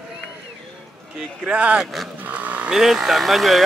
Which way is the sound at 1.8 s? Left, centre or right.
Centre.